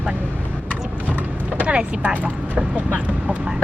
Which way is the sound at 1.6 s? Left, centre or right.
Right.